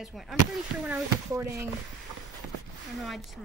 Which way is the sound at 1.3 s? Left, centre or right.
Right.